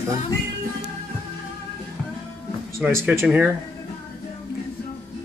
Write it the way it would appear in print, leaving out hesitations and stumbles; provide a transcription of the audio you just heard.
It's a nice kitchen here.